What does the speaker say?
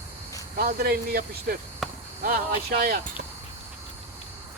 Kaldır elini, yapıştır. Ha, aşağıya.